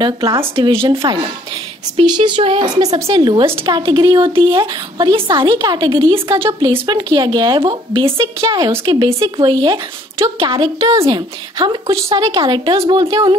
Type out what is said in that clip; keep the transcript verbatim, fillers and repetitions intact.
Class, division, phylum. Species जो है इसमें सबसे लोएस्ट कैटेगरी होती है और ये सारी कैटेगरीज का जो प्लेसमेंट किया गया है वो बेसिक क्या है, उसके बेसिक वही है जो कैरेक्टर्स हैं। हम कुछ सारे कैरेक्टर्स बोलते हैं, उन।